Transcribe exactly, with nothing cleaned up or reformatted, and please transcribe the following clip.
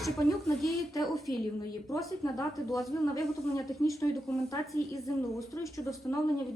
Щепанюк Надії Теофілівної просить надати дозвіл на виготовлення технічної документації із землеустрою щодо встановлення.